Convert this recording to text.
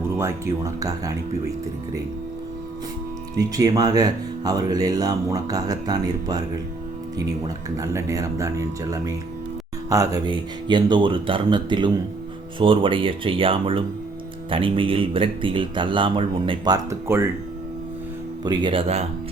உருவாக்கி உனக்காக அனுப்பி வைத்திருக்கிறேன். நிச்சயமாக அவர்கள் எல்லாம் உனக்காகத்தான் இருப்பார்கள். இனி உனக்கு நல்ல நேரம்தான் என் செல்லமே. ஆகவே எந்த ஒரு தருணத்திலும் சோர்வடைய செய்யாமலும் தனிமையில் விரக்தியில் தள்ளாமல் உன்னை பார்த்துக்கொள். புரிகிறதா?